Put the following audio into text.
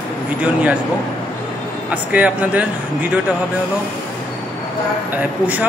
Video নিয়ে আসবো। আজকে আপনাদের ভিডিওটা হবে হলো পুশ।